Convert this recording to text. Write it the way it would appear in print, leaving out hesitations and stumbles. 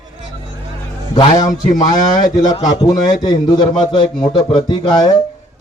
गाय आमची माया आहे, तिला कापू नये, ते हिंदू धर्माचं एक मोठं प्रतीक आहे.